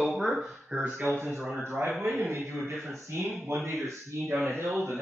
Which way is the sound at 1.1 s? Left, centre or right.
Right.